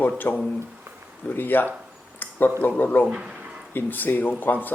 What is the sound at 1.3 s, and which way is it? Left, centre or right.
Speech, left.